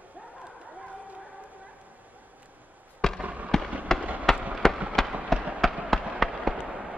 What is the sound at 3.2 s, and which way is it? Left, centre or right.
Fireworks, right.